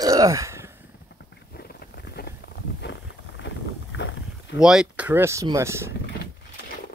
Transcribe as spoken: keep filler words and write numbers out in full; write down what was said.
Ugh. White Christmas.